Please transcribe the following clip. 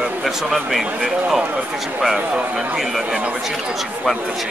Personalmente ho partecipato nel 1955.